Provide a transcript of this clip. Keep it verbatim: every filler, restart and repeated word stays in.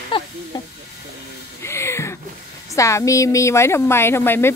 สามีมีไว้ทำไมทำไมไม่